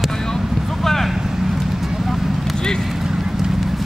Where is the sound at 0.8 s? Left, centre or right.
Centre.